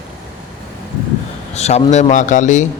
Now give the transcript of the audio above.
সামনে মা কালী।